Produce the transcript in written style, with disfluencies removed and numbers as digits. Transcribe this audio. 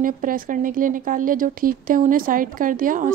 उन्हें प्रेस करने के लिए निकाल लिया, जो ठीक थे उन्हें साइड कर दिया। और।